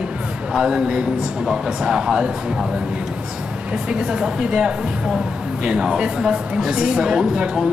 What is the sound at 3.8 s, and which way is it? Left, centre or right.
A man's voice, right.